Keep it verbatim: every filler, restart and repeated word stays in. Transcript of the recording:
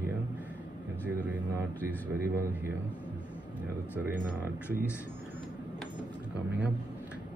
Here you can see the renal arteries very well here. Yeah, that's the renal arteries coming up.